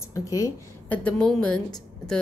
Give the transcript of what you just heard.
Okay, at the moment, the